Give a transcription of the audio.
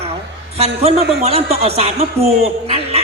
คันคนมาเบิ่งหมอลำต้องเอาศาสตร์มาปู นั่นละ